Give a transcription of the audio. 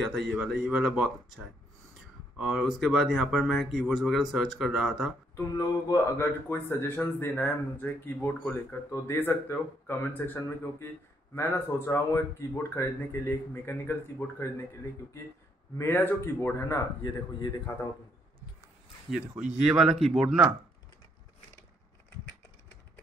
था ये वाला बहुत अच्छा है। और उसके बाद यहाँ पर मैं कीबोर्ड्स वगैरह सर्च कर रहा था। तुम लोगों को अगर कोई सजेशंस देना है मुझे कीबोर्ड को लेकर तो दे सकते हो कमेंट सेक्शन में, क्योंकि मैं ना सोच रहा हूँ एक कीबोर्ड ख़रीदने के लिए, एक मैकेनिकल कीबोर्ड ख़रीदने के लिए, क्योंकि मेरा जो कीबोर्ड है ना, ये देखो, ये दिखाता हूँ तुमको, ये देखो ये वाला कीबोर्ड ना।